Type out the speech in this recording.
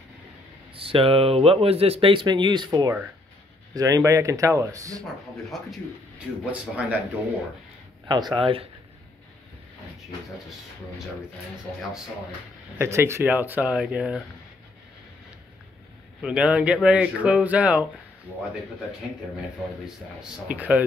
So, what was this basement used for? Is there anybody that can tell us? Here's my problem, dude. How could you... Dude, what's behind that door? Outside. Oh, jeez, that just ruins everything. It's only outside. It takes you outside, yeah. We're gonna get ready to close out. Why'd they put that tank there, man, if it only leads to outside? Because